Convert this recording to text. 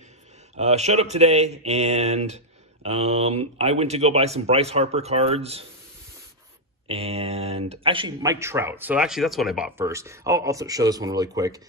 Showed up today, and I went to go buy some Bryce Harper cards and actually Mike Trout. So actually that's what I bought first. I'll show this one really quick.